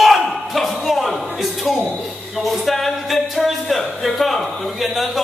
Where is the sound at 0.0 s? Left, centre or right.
Centre.